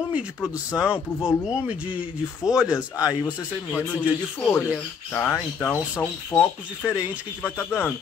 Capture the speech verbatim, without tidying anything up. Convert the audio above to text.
De produção, para o volume de, de folhas, aí você semeia no dia de folha, folha, tá? Então são focos diferentes que a gente vai estar dando.